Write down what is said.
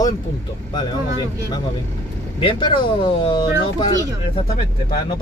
En punto. Vale, vamos bien, vamos bien. Bien, pero no para. Exactamente, para no.